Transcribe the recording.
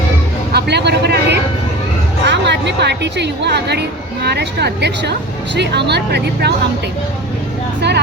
आपल्याबरोबर आहेत आम आदमी पार्टीचे युवा आघाडी महाराष्ट्र अध्यक्ष श्री अमर प्रदीपराव आमटे सर.